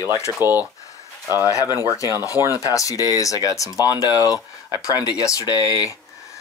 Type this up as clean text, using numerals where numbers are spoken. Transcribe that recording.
Electrical. I have been working on the horn the past few days. I got some Bondo. I primed it yesterday.